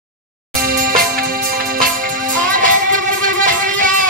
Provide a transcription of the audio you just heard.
अरे।